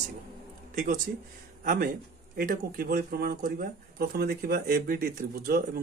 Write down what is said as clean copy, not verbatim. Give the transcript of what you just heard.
ଆସିବ। ଠିକ ଅଛି, ଆମେ ଏଇଟାକୁ କିଭଳି ପ୍ରମାଣ କରିବା? ପ୍ରଥମେ ଦେଖିବା ABD ତ୍ରିଭୁଜ ଏବଂ।